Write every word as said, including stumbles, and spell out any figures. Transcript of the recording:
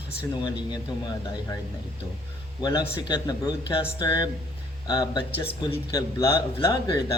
Kasinungalingan itong mga diehard na ito. Walang sikat na broadcaster, uh, but just political blo- vlogger.